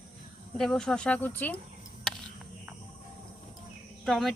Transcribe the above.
দেবো শসা কুচি, টমেটো।